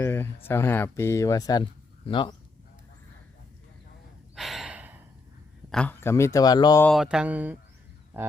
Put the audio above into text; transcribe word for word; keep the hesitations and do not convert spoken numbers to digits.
อสหาปีว่าซั่นเนาะ เอาก็มีแต่ว่ารอทั้ง อ่า